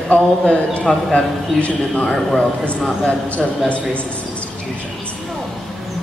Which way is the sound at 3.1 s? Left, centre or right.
Left.